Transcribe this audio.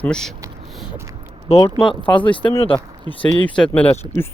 Doğurtma fazla istemiyor da seviye yükseltmeler, üst